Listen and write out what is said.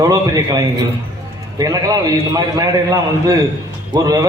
எவ்வளோ பெரிய கலைஞர்கள். இப்போ எனக்கெல்லாம் இந்த மாதிரி மேடையெல்லாம் வந்து ஒரு.